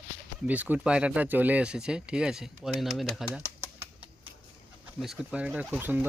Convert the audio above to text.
Biscuit পায়রাটা চলে এসেছে, ঠিক আছে, পরে নামে দেখা যাক। বিস্কুট পায়রাটা খুব সুন্দর।